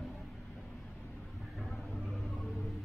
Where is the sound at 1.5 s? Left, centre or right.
Centre.